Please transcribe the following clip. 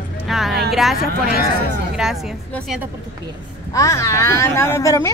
Ay, gracias por eso. Gracias. Lo siento por tus pies. Ah, no, pero mira.